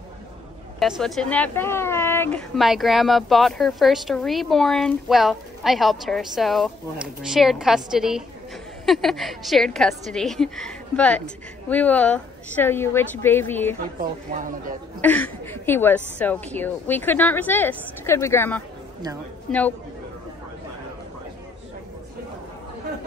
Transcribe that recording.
Guess what's in that bag? My grandma bought her first reborn. Well, I helped her, so shared custody. Shared custody. But we will show you which baby. We both wanted it. He was so cute. We could not resist. Could we, Grandma? No. Nope.